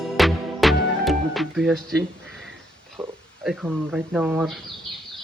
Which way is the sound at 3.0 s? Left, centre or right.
Centre.